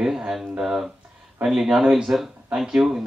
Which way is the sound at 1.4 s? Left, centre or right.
Centre.